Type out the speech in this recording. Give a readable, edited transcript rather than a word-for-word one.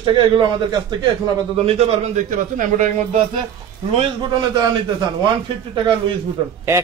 টাকা। এগুলো আমাদের কাছ থেকে এখন আপাতত নিতে পারবেন। দেখতে পাচ্ছেন এমব্রয়ডারির মধ্যে আছে। লুইস বুটনে যারা নিতে চান 150 টাকা লুইস বুটন।